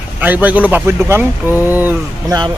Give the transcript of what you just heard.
আহি পাই গ'লোঁ বাপীৰ দোকান। তো মানে।